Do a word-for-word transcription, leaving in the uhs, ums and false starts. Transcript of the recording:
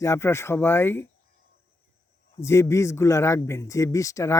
যে আপনারা সবাই যে বীজগুলা রাখবেন, যে বীজটা।